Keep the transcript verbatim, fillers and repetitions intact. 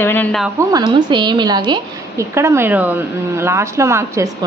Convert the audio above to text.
Seven and half మనము same ఇలాగే ఇక్కడ మీరు లాస్ట్లో మార్క్ చేసుకోండి.